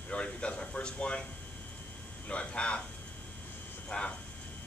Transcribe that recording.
I already picked that as my first one. Come to my path, the path.